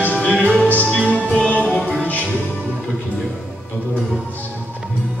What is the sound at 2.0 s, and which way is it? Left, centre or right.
Music, left.